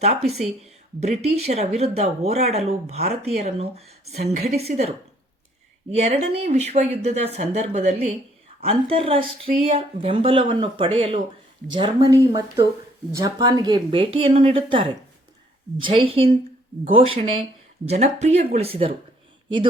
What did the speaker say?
ಸ್ಥಾಪಿಸಿ ಬ್ರಿಟಿಷರ ವಿರುದ್ಧ ಹೋರಾಡಲು ಭಾರತೀಯರನ್ನು ಸಂಘಟಿಸಿದರು. ಎರಡನೇ ವಿಶ್ವಯುದ್ಧದ ಸಂದರ್ಭದಲ್ಲಿ ಅಂತಾರಾಷ್ಟ್ರೀಯ ಬೆಂಬಲವನ್ನು ಪಡೆಯಲು ಜರ್ಮನಿ ಮತ್ತು ಜಪಾನ್ಗೆ ಭೇಟಿಯನ್ನು ನೀಡುತ್ತಾರೆ. ಜೈ ಹಿಂದ್ ಘೋಷಣೆ ಜನಪ್ರಿಯಗೊಳಿಸಿದರು. ಇದು.